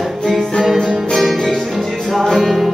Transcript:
พิเศษที่ฉันจะทำ